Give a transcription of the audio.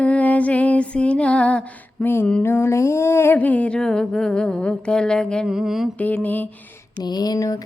చేసిన మిన్నులే విరుగు కలగంటిని నేను.